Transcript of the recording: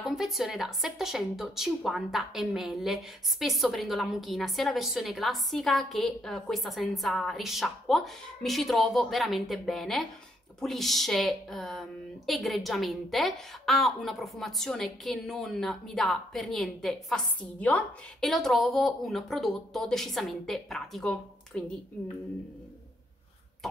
Confezione da 750 ml. Spesso prendo l'Amuchina, sia la versione classica che questa senza risciacquo, mi ci trovo veramente bene. Pulisce egregiamente, ha una profumazione che non mi dà per niente fastidio e lo trovo un prodotto decisamente pratico, quindi top.